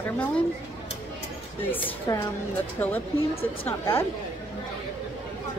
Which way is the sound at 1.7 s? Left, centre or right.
Centre.